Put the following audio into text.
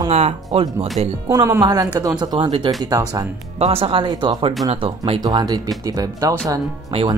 Mga old model. Kung namamahalan ka doon sa 230,000, baka sakali ito afford mo na to. May 255,000, may